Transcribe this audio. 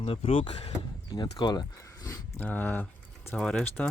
Na próg i nadkole. A cała reszta?